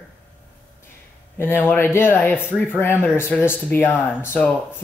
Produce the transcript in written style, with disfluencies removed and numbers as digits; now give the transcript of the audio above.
And then what I did, I have three parameters for this to be on. So